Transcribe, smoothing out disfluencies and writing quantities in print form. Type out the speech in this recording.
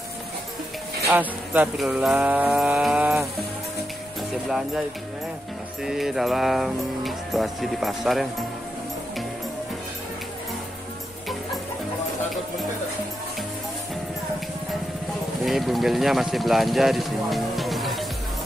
Astagfirullah. Masih belanja itu ya. Masih dalam situasi di pasar ya. Ini bumbilnya masih belanja di sini.